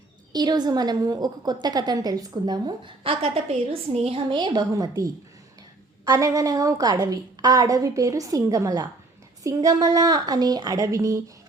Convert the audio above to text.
ఈరోజు మనము ఒక కొత్త కథను తెలుసుకుందాము. ఆ కథ పేరు స్నేహమే బహుమతి. అనగనగా ఒక అడవి. ఆ అడవి పేరు సింగమల. సింగమల అనే అడవిని